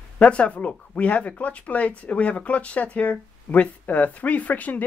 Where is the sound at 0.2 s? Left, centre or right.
Left.